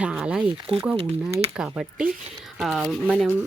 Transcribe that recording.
చాలా ఎక్కువగా ఉన్నాయి కాబట్టి మనం.